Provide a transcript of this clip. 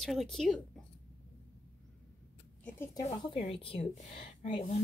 It's really cute. I think they're all very cute. All right, let